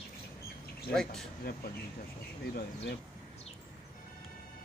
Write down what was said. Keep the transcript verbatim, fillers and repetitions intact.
Right. రేపు.